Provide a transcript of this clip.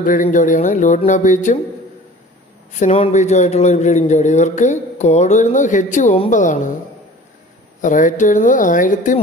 Breeding ജോഡിയാണ്. Lutino പീച്ചും cinnamon പീച്ചുമായിട്ടുള്ള ഒരു breeding ജോഡി. ഇവർക്ക് കോഡ് വരുന്നത് H9 ആണ്. റേറ്റ് വരുന്നത് 1300.